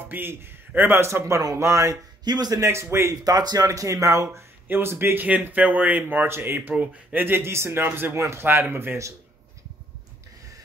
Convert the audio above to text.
Beat. Everybody was talking about it online. He was the next wave. Thotiana came out. It was a big hit in February, March, and April. And it did decent numbers. It went platinum eventually.